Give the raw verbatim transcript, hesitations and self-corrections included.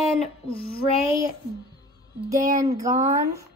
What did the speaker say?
Ray Dangon.